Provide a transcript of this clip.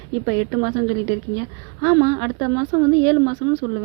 இப்போ 8 மாதம்னு சொல்லிட்டு இருக்கீங்க. ஆமாம், அடுத்த மாதம் வந்து 7 மாதம்னு சொல்லுவேன்.